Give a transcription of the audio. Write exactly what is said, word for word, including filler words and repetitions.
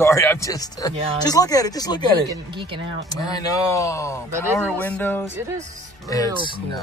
Sorry, I'm just, uh, Yeah, just look at it. Just look at it. Geeking, geeking out. I know. But Power it is, windows. It is real It's cool.